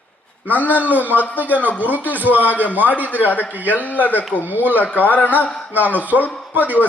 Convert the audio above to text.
ನನ್ನನ್ನು 10 ಜನ ಗುರುತಿಸುವ ಹಾಗೆ ಮಾಡಿದರೆ ಅದಕ್ಕೆ ಎಲ್ಲದಕ್ಕೂ ಮೂಲ ಕಾರಣ ನಾನು ಸ್ವಲ್ಪ ದಿವಸ.